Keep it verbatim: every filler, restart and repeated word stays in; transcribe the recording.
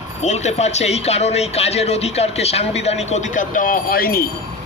বলতে পারছে এই কারণেই কাজের অধিকারকে সাংবিধানিক অধিকার দেওয়া হয়নি।